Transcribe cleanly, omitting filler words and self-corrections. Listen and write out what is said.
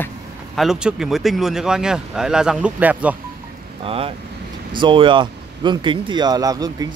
Hai lốp trước thì mới tinh luôn nha các bác nhá. Đấy, là răng đúc đẹp rồi. Đấy. Rồi gương kính thì là gương kính.